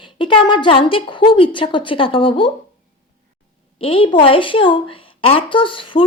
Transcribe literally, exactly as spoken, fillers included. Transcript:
এটা আমার জানতে খুব ইচ্ছা করছে কাকাবাবু। এই বয়সেও এত।